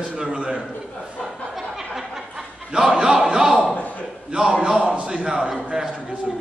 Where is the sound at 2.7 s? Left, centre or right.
Centre.